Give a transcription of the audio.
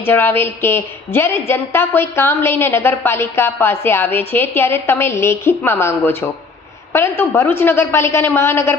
જણાવેલ કે જ્યારે જનતા કોઈ કામ લઈને નગરપાલિકા પાસે આવે છે ત્યારે તમે લેખિતમાં માંગો છો, પરંતુ ભરૂચ નગરપાલિકાને મહાનગર